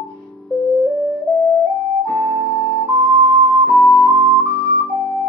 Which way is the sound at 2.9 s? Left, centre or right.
Right.